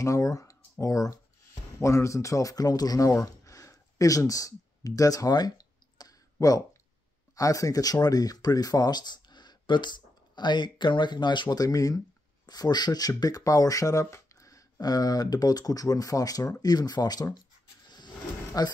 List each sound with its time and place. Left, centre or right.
0.0 s speech: left
3.1 s a sound: left
7.3 s speech: left
12.4 s speech: left
18.6 s speech: left